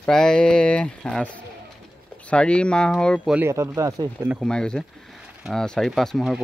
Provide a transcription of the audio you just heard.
প্ৰায় 4 মাহৰ পোৱালি এটা দুটা আছে, সেইপিনে সোমাই গৈছে। 4-5 মাহৰ।